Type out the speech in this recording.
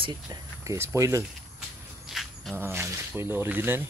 Okey, spoiler. Spoiler original ni.